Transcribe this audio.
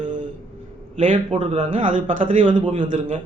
Layout போட்டிருக்கிறாங்க. அது பக்கத்துலேயே வந்து பூமி வந்துருங்க.